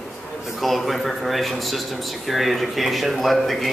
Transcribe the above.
The Colloquium for Information Systems Security Education. Let the game.